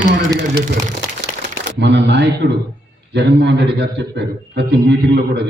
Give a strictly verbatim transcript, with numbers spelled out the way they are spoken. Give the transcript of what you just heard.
జగన్మోహన్ రెడ్డి గారు చెప్పారు. మన నాయకుడు జగన్మోహన్ రెడ్డి గారు చెప్పారు, ప్రతి మీటింగ్లో కూడా.